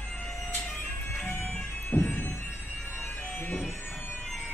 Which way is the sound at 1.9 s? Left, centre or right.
Left.